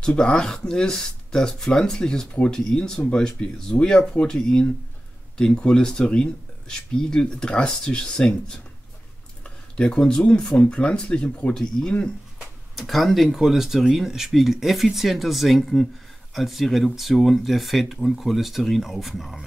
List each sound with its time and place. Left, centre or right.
0.2 s speech: centre
12.7 s speech: centre